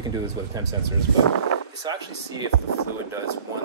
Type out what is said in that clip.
You can do this with temp sensors, but is to actually see if the fluid does one.